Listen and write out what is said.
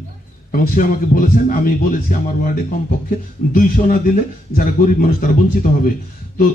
এবং সে আমাকে বলেছেন, আমি বলেছি আমার ওয়ার্ডে কমপক্ষে 200 না দিলে যারা গরিব মানুষ তারা বঞ্চিত হবে। তো।